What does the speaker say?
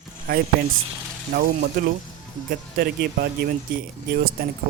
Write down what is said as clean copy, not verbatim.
Hi friends, ನಾವು ಮೊದಲು ಘತ್ತರಗಿ ಭಾಗ್ಯವಂತಿ ದೇವಸ್ಥಾನಕ್ಕೆ.